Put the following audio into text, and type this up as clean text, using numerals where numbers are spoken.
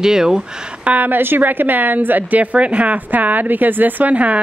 Do. She recommends a different half pad because this one has